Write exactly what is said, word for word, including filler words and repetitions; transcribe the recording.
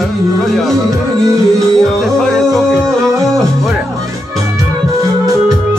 Pare.